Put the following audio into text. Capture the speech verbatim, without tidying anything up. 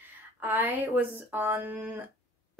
I was on